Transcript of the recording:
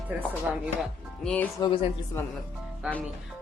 Nie jest w ogóle zainteresowany wami.